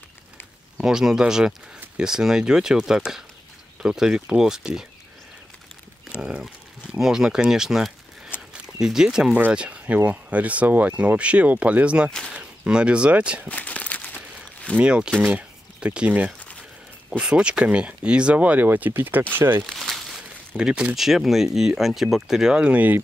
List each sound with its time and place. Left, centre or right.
0.7 s speech: centre
6.2 s speech: centre
8.4 s a sound: centre
9.5 s speech: centre
13.5 s crumpling: centre
14.8 s speech: centre
19.6 s crumpling: centre
20.5 s speech: centre